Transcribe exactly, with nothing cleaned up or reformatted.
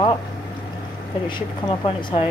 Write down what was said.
But it should come up on its own.